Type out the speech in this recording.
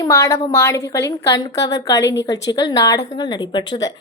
மாணவ மாணவிகளின் கண்கவர் கலை நிகழ்ச்சிகள், நாடகங்கள் நடைபெற்றது.